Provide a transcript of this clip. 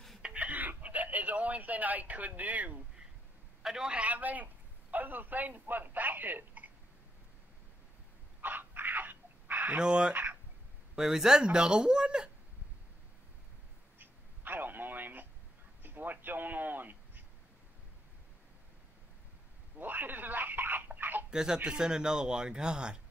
That is the only thing I could do. I don't have any other things but that. You know what? Wait, was that another one? I don't know anymore. What's going on? What is that? Guess I have to send another one. God.